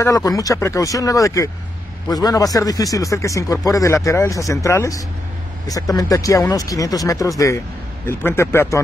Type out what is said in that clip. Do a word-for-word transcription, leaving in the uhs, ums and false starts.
Hágalo con mucha precaución luego de que, pues bueno, va a ser difícil usted que se incorpore de laterales a centrales, exactamente aquí a unos quinientos metros de, del puente peatonal.